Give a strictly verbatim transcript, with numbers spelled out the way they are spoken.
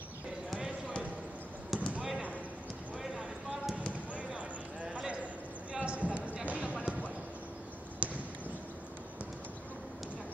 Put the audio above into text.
Eso es. Buena, buena, despacio, buena. Alex, mira la seta, desde aquí la para jugar.